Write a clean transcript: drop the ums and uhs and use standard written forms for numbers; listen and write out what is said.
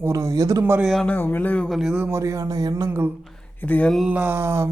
ஒரு எதிர்மறையான விளைவுகள், எதிர்மறையான எண்ணங்கள், இது எல்லாமே.